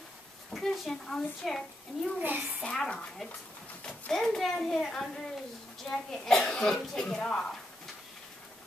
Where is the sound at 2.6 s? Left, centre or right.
Centre.